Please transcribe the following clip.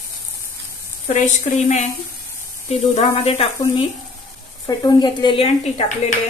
Fresh cream आहे ती दुधामध्ये टाकून मी फेटून घेतलेली आणि ती टाकलेली आहे.